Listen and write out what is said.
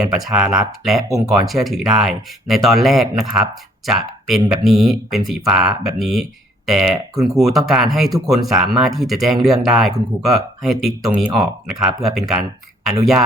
นประชารัฐ และองค์กรเชื่อถือได้ ในตอนแรกนะครับ จะเป็นแบบนี้เป็นสีฟ้าแบบนี้ แต่คุณครูต้องการให้ทุกคนสามารถที่จะแจ้งเรื่องได้ คุณครูก็ให้ติ๊กตรงนี้ออกนะครับ เพื่อเป็นการอนุญาต